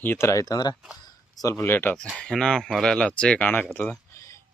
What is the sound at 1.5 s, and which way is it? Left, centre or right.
Speech, left.